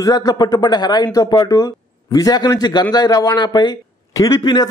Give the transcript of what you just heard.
గుజరాత్లో పట్టుబడ్డ హెరాయిన్తో పాటు విశాఖ నుంచి గంజాయి రవాణాపై టీడీపీ నేత.